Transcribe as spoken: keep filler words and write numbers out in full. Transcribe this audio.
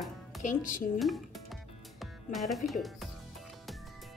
Quentinho, maravilhoso.